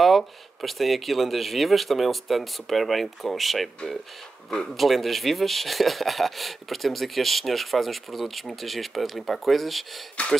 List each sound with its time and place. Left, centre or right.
0.0 s speech: centre
10.2 s speech: left